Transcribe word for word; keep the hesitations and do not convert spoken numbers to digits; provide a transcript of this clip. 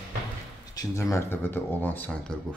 İkinci mərtəbədə olan sanitar qovşağı.